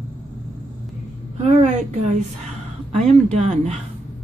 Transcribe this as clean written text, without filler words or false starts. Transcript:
All right, guys, I am done.